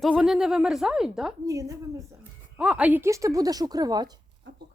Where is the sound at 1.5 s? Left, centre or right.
Centre.